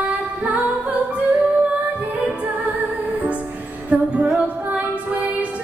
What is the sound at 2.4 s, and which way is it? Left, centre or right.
Music, right.